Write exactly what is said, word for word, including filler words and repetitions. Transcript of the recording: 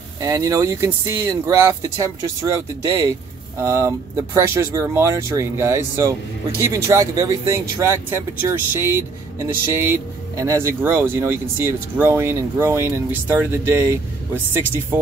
And you know, you can see and graph the temperatures throughout the day, um, the pressures we were monitoring, guys. So we're keeping track of everything, track temperature, shade in the shade, and as it grows, you know, you can see it's growing and growing, and we started the day with sixty-four.